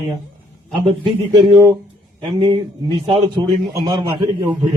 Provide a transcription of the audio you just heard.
આ બધી દીકરીઓ એમની નિશાળ છોડીને અમારા માટે ઊભી.